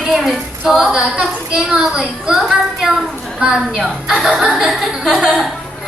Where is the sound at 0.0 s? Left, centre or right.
Centre.